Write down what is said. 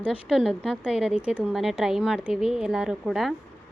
ಆದಷ್ಟು ನಗ್ನಗ್ತಾ ಇರೋದಕ್ಕೆ ತುಂಬಾ ಟ್ರೈ ಮಾಡ್ತೀವಿ ಎಲ್ಲರೂ ಕೂಡ.